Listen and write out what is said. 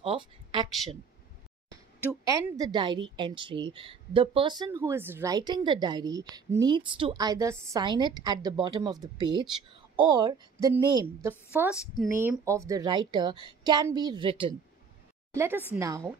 of action. To end the diary entry, the person who is writing the diary needs to either sign it at the bottom of the page or the name, the first name of the writer can be written. Let us now